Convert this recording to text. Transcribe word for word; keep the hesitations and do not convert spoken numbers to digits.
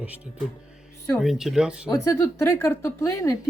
Тут Все. Вентиляция. Оце тут три картоплини.